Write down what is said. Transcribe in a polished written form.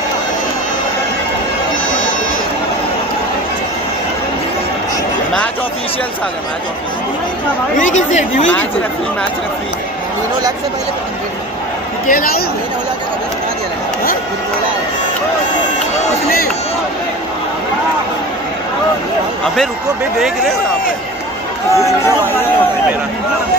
Match officials आ गए, match official, match referee, match referee. तीनों लग से पहले अबे रुको बे, देख रहे हो यहाँ पे मेरा।